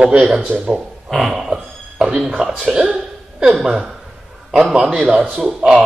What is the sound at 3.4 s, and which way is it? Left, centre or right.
A man's voice, centre.